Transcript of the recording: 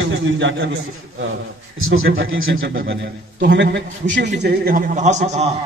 उस दिन जाकर उस इसरो के ट्रैकिंग सेंटर में बने। तो हमें खुशी होनी चाहिए कि हम कहाँ से कहाँ।